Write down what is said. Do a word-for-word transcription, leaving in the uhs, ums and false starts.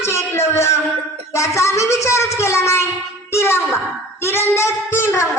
एकलव्य याचा आम्ही विचारच केला नाही. तिरंगा, तिरंगा तीन रंग.